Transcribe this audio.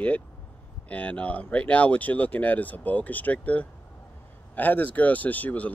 It. And right now what you're looking at is a boa constrictor. I had this girl since she was a